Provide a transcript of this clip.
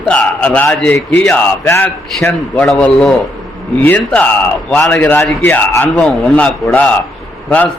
రాజకీయ ఫ్యాక్షన్ గొడవల్లో ఎంత వాళ్ళకి రాజకీయ అనుభవం ఉన్నా కూడా.